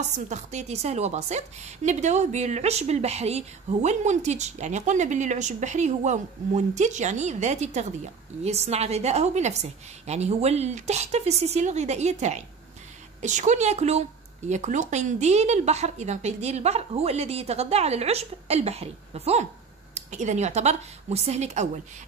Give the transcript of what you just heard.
رسم تخطيطي سهل وبسيط. نبداوه بالعشب البحري، هو المنتج، يعني قلنا باللي العشب البحري هو منتج، يعني ذاتي التغذية، يصنع غذاءه بنفسه، يعني هو تحت في السلسلة الغذائية تاعي. شكون ياكلو؟ ياكلو قنديل البحر. إذا قنديل البحر هو الذي يتغذى على العشب البحري، مفهوم؟ إذا يعتبر مستهلك أول.